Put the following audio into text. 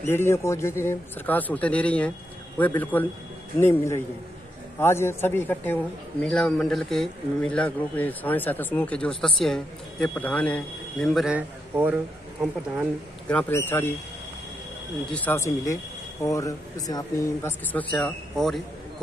लेडीज़ों को जो सरकार सहूलतें दे रही हैं वह बिल्कुल नहीं मिल रही हैं। आज सभी इकट्ठे महिला मंडल के महिला ग्रुप स्वयं सहायता समूह के जो सदस्य हैं, ये प्रधान हैं, मेंबर हैं और हम प्रधान ग्राम पंचायत छाड़ी जी साहब से मिले और इसे अपनी बस की समस्या और।